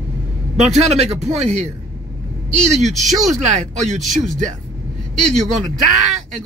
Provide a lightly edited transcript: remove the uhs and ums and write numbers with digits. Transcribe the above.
But I'm trying to make a point here. Either you choose life or you choose death. Either you're going to die and